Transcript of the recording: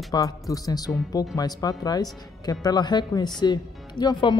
Parte do sensor um pouco mais para trás, que é para ela reconhecer de uma forma.